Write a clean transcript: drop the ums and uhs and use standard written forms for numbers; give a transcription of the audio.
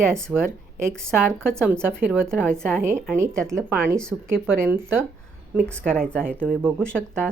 गॅसवर एक सारखं चमचा फिरवत राहायचा आहे आणि त्यातलं पाणी सुकेपर्यंत मिक्स करायचं आहे. तुम्ही बघू शकता.